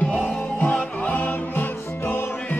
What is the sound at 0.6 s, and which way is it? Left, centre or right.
Music, left.